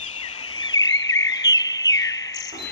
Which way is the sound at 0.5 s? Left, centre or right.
Centre.